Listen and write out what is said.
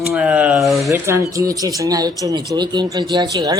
વેચાણ થયું છે. ચણા 124 ક્વિન્ટલ થયા છે.